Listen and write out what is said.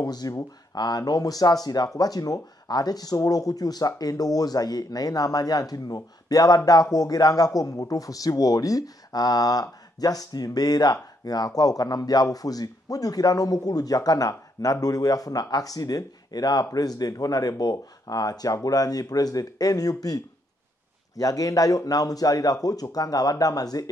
Obuzibu n'omusaasira, kuba kino ate kisobola okukyusa endowooza ye, naye n'amanya nti nno byabadde akwogerangako mu butuufu si bw'oli, just mbeera kwawukana mu byabufuzi. Mujjukira n'omukulu Jakana Nadduli bwe yafuna accident, era President Honorable Kyagulanyi, President NUP, yagendayo n'amukyalirako, kyokka ng'abadde amaze.